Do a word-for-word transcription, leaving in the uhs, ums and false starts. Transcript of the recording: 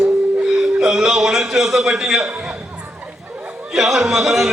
நல்லா உணர்ச்சி வசப்பட்டீங்க. யார் மகனா?